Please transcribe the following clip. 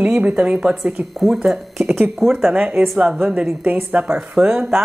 Libre também pode ser que curta, né, esse Lavender Intense da Parfum, tá?